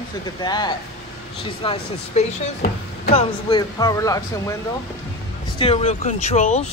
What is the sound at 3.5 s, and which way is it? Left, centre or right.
Speech, centre.